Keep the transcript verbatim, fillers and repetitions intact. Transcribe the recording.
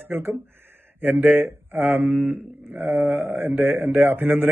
ൾക്കും എന്റെ ആം, ആ, എന്റെ എന്റെ അഭിനന്ദനം.